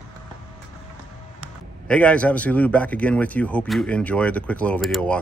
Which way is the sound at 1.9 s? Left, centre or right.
Centre.